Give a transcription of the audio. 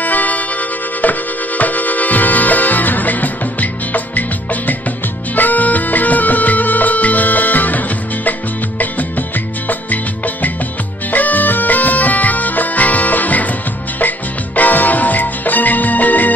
(no speech)